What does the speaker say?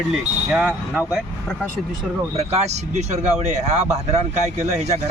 ह्या नाव काय? प्रकाश सिद्धेश्वर गावडे. प्रकाश सिद्धेश्वर गावडे. ह्या भादरान काय केलं, ह्याच्या घरात.